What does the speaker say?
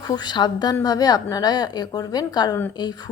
খুব সাবধানভাবে আপনারা এ করবেন, কারণ এই।